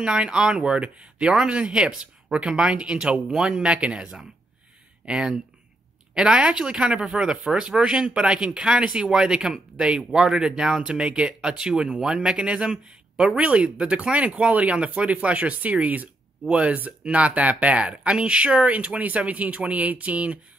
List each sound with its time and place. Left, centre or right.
0.0 s speech: centre
13.4 s speech: right